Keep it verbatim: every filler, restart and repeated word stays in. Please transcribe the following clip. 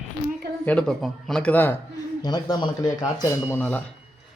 எடு பார்ப்போம். மணக்குதா? எனக்கு தான் மணக்கலையா, காய்ச்சல் ரெண்டு மூணு நாளாக.